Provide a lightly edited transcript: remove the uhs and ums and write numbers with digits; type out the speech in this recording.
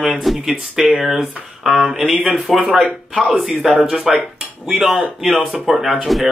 And you get stares, and even forthright policies that are just like, we don't, you know, support natural hair.